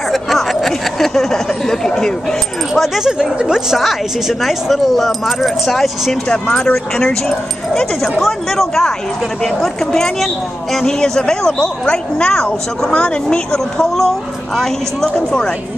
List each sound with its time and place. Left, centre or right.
0.1 s a sound: centre
2.7 s speech: centre
3.1 s speech: centre
3.7 s speech: centre
6.2 s a woman's voice: centre
8.2 s a woman's voice: centre
15.0 s a woman's voice: centre